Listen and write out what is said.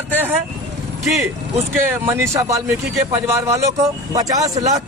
हैं कि उसके मनीषा वाल्मीकि के परिवार वालों को 50 लाख।